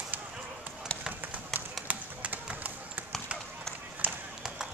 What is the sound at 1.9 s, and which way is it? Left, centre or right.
Tap, right.